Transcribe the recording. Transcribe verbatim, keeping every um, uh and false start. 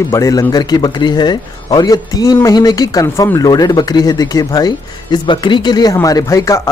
बड़े लंगर की बकरी है और ये तीन महीने की कंफर्म लोडेड बकरी है। देखिए भाई, इस बकरी के लिए हमारे भाई का।